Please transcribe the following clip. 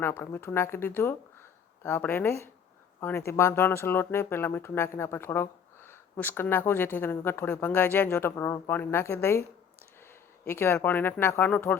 આપણે મીઠું નાખી દીધું. તો આપણે એને પાણીથી બાંધવાનો છે લોટને. પહેલાં મીઠું નાખીને આપણે થોડોક મિક્સ કરી નાખવું, જેથી કરીને ગઠોડી ભંગાઈ જાય. જો તો પાણી નાખી દઈ, એક વાર પાણી નથી નાખવાનું, થોડું.